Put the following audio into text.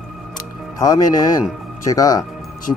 다음에는 제가